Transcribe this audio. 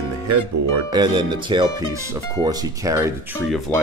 In the headboard, and then the tailpiece, of course, he carried the Tree of Life.